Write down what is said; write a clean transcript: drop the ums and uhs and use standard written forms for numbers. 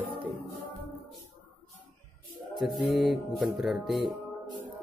Jadi bukan berarti.